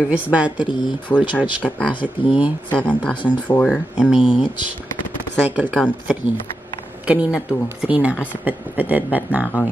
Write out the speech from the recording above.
Service battery, full charge capacity, 7,004 mAh. Cycle count 3. Kanina 2, 3 na kasi pa-dead bat na ako eh.